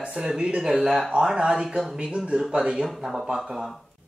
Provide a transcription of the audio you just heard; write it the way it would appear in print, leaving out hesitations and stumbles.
சில வீடுகள்ல ஆண் ஆதிக்கம் மிகுந்து இருப்பதையும் நம்ம பார்க்கலாம்.